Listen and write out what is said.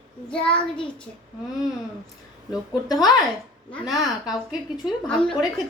জাগ দিচ্ছে। লোভ করতে হয় না, কাউকে কিছু ভাগ করে খেতে।